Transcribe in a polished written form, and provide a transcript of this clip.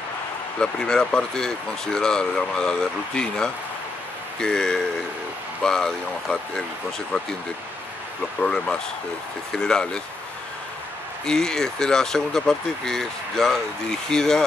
La primera parte considerada llamada de rutina, que va, digamos, el Consejo atiende los problemas generales, y la segunda parte que es ya dirigida.